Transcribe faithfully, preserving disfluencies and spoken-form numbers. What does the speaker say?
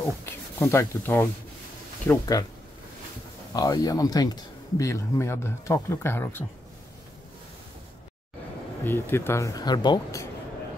Och kontaktuttag, krokar. Ja, genomtänkt bil med taklucka här också. Vi tittar här bak.